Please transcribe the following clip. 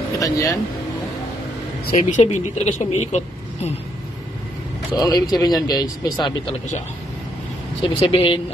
Kita niyo yan? So, ibig sabihin, hindi talaga siya umiikot. So, ang ibig sabihin niyan guys, may sabit talaga siya. So, ibig sabihin,